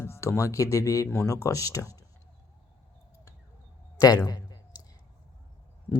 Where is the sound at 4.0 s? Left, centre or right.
Left.